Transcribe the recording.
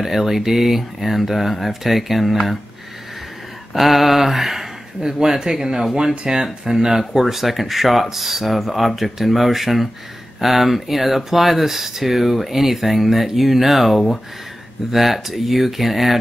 LED, and I've taken 1/10 and quarter second shots of object in motion. You know, apply this to anything that you know that you can add.